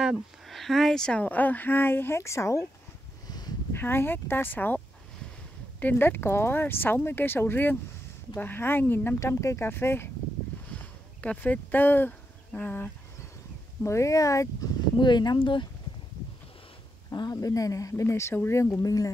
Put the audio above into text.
2 hecta 6, 2 hecta 6. Trên đất có 60 cây sầu riêng và 2.500 cây cà phê. Cà phê tơ mới 10 năm thôi. Đó, bên này này, bên này sầu riêng của mình là.